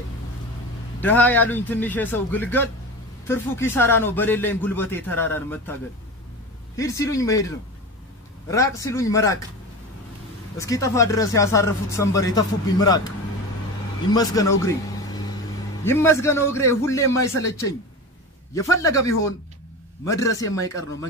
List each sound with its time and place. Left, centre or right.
1.0 s speech: centre
6.8 s speech: centre
10.6 s speech: centre
14.1 s speech: centre
15.8 s speech: centre